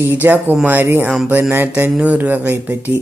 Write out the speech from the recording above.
ഷീജ കുമാരി 50,500 രൂപ കൈപ്പറ്റി.